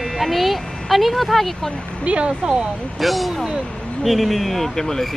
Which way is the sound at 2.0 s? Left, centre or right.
Right.